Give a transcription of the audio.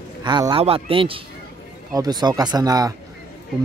Ralar o batente. Ó o pessoal caçando o